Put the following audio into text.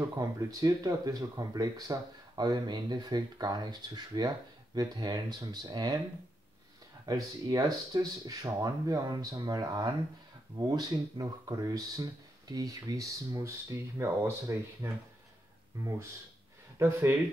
Komplizierter, ein bisschen komplexer, aber im Endeffekt gar nicht so schwer. Wir teilen es uns ein. Als erstes schauen wir uns einmal an, wo sind noch Größen, die ich wissen muss, die ich mir ausrechnen muss. Da fällt